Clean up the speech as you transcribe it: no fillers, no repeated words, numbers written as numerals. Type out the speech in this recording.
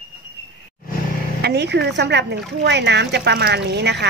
อันนี้คือสำหรับ1ถ้วยน้ำจะประมาณนี้นะคะ